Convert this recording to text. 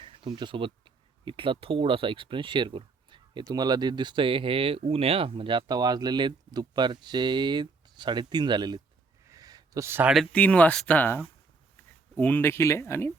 तुमच्यासोबत इथला थोडासा एक्सपिरियन्स शेअर करू. हे तुम्हाला जे दिसतंय हे ऊन आहे हां, म्हणजे आता वाजलेले आहेत दुपारचे 3:30 झालेले आहेत. तर 3:30 वाजता ऊन देखील आहे आणि.